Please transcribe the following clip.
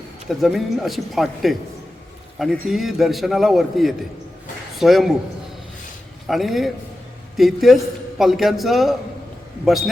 तर जमीन अशी फाटते आणि ती दर्शनाला वरती येते स्वयंभू. आणि तिथेच पालख्यांचं बसण्या.